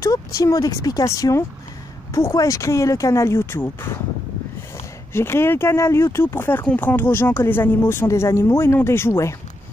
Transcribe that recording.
Tout petit mot d'explication. Pourquoi ai-je créé le canal YouTube? J'ai créé le canal YouTube pour faire comprendre aux gens que les animaux sont des animaux et non des jouets.